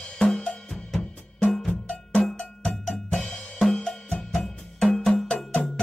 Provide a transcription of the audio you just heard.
(no speech)